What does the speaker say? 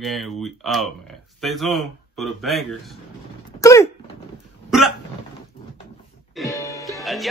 Gang, we out, man. Stay tuned for the bangers. Click. Blah.